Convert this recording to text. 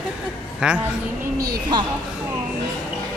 ฮะ ร้านนี้ไม่มีค่ะ